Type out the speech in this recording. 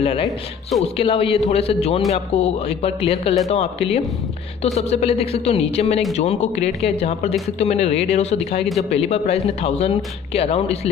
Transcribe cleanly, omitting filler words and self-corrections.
Right. सो उसके अलावा ये थोड़े से जोन में आपको एक बार क्लियर कर लेता हूँ आपके लिए। तो सबसे पहले देख सकते हो नीचे मैंने एक जोन को क्रिएट किया है, जहाँ पर देख सकते हो मैंने रेड एरो से दिखाया कि जब पहली बार प्राइस ने 1000 के अराउंड इस